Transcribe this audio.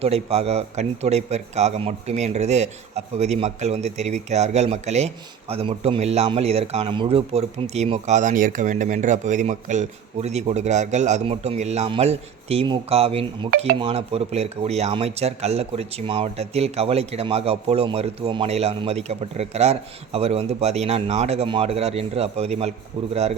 கண் துடைப்பிற்காக மட்டுமே என்றது அப்பகுதி மக்கள் வந்து தெரிவிக்கிறார்கள். மக்களே, அது மட்டும் இல்லாமல் இதற்கான முழு பொறுப்பும் திமுக தான் ஏற்க வேண்டும் என்று அப்பகுதி மக்கள் உறுதி கொடுக்கிறார்கள். அது மட்டும் இல்லாமல் திமுகவின் முக்கியமான பொறுப்பில் இருக்கக்கூடிய அமைச்சர் கள்ளக்குறிச்சி மாவட்டத்தில் கவலைக்கிடமாக அப்போலோ மருத்துவமனையில் அனுமதிக்கப்பட்டிருக்கிறார். அவர் வந்து பார்த்தீங்கன்னா நாடகம் ஆடுகிறார் என்று அப்பகுதி மக்கள் கூறுகிறார்கள்.